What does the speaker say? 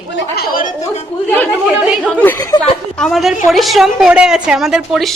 আমাদের পরিশ্রম পড়ে আছে, আমাদের পরিশ্রম।